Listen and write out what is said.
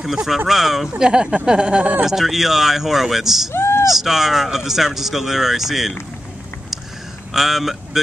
In the front row, Mr. Eli Horowitz, star of the San Francisco literary scene. The